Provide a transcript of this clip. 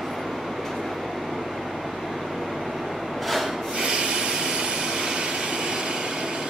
(no speech)